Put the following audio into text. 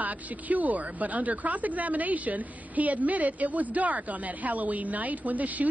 Shakur, but under cross-examination, he admitted it was dark on that Halloween night when the shooting.